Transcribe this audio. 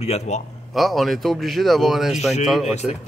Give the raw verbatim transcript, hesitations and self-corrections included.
Obligatoire. Ah, on est obligé d'avoir un instincteur. OK.